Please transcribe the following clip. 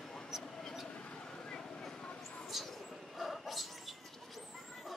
(no speech)